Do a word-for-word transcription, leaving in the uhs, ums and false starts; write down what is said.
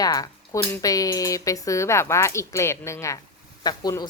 คุณไปไปซื้อแบบว่าอีกเกรดหนึ่งอะแต่คุณอุต